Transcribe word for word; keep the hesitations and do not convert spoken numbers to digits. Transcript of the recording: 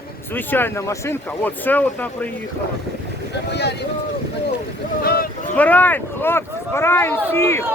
Звичайна машинка, от ще одна приїхала. Збираємо, хлопці, збираємо всіх.